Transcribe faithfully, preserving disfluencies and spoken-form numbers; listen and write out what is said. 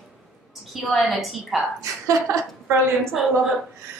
Tequila in a teacup. Brilliant, I love it.